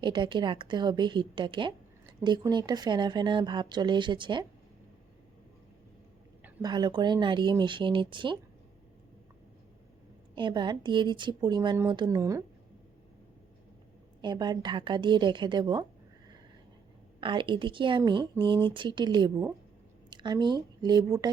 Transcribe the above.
এটাকে রাখতে হবে হিটটাকে। দেখুন একটা ফেনা ফেনা ভাব চলে এসেছে। ভালো করে নাড়িয়ে মিশিয়ে নিচ্ছি। এবার দিয়ে দিচ্ছি পরিমাণ মতো নুন। এবার ঢাকা দিয়ে রেখে দেব। আর এদিকে আমি নিয়ে নিচ্ছি একটি লেবু। আমি লেবুটা